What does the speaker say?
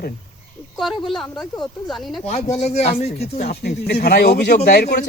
করে বলে আমরা কি অত জানি না। বলে যে আমি কিছু আপনি থানায় অভিযোগ দায়ের করেছেন?